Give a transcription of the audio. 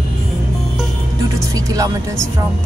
2 to 3 kilometers from